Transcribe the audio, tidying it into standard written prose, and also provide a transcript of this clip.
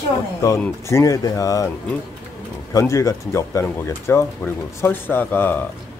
어떤 균에 대한 변질 같은 게 없다는 거겠죠. 그리고 설사가